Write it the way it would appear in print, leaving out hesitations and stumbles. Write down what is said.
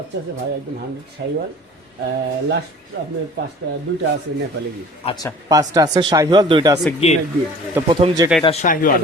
বাচ্চা আছে ভাই, একদম 100 সাহিওয়াল। লাস্ট আপনার পাঁচটা, দুইটা আছে নেপালি গির। আচ্ছা, পাঁচটা আছে শাহিওয়াল, দুইটা আছে গির। গির। তো প্রথম যেটা, এটা শাহিওয়াল।